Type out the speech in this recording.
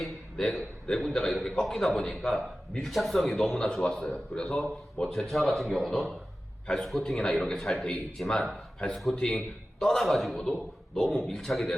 네 군데가 이렇게 꺾이다 보니까 밀착성이 너무나 좋았어요. 그래서 뭐 제 차 같은 경우는 발수 코팅이나 이런 게 잘 돼 있지만 발수 코팅 떠나가지고도 너무 밀착이 돼서.